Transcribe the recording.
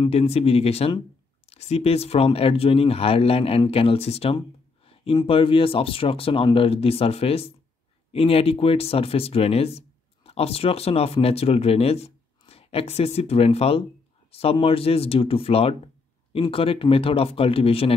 Intensive irrigation, seepage from adjoining higher land and canal system, impervious obstruction under the surface, inadequate surface drainage, obstruction of natural drainage, excessive rainfall, submerges due to flood, incorrect method of cultivation.